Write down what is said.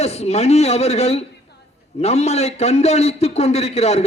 மணி அவர்கள் நம்மளை கண்காணித்துக் கொண்டிருக்கிறார்கள்.